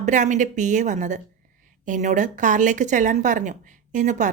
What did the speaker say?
അബ്രാമിന്റെ PA വന്നത്. എന്നോട് കാറിലേക്ക് ചെല്ലാൻ പറഞ്ഞു എന്ന്.